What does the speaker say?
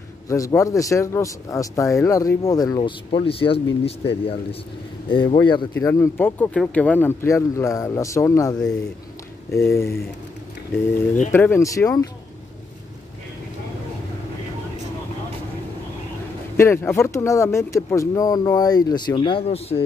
resguardecerlos hasta el arribo de los policías ministeriales. Voy a retirarme un poco, creo que van a ampliar la zona de prevención. Miren, afortunadamente pues no hay lesionados.